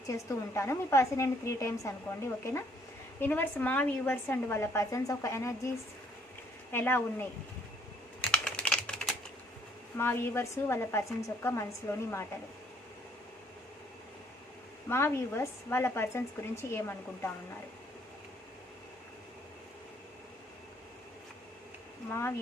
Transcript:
చేస్తూ ఉంటాను. మీ person name 3 times అనుకోండి, ఓకేనా? యూనివర్స్ మా వ్యూవర్స్ అండ్ వాళ్ళ పర్సన్స్ ఒక ఎనర్జీస్ ఎలా ఉన్నాయి, మా వ్యూవర్స్ వాళ్ళ పర్సన్స్ యొక్క మనసులోని మాటలు, మా వ్యూవర్స్ వాళ్ళ పర్సన్స్ గురించి ఏమనుకుంటా ఉన్నారు, మా.